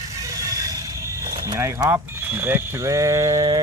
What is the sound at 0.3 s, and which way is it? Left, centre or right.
Vehicle, right.